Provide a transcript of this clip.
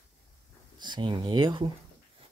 Sem erro.